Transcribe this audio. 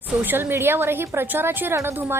Social मीडियावरही प्रचाराची रणधुमाळी.